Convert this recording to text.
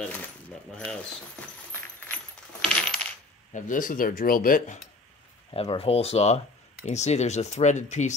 My house. Have this with our drill bit. Have our hole saw. You can see there's a threaded piece.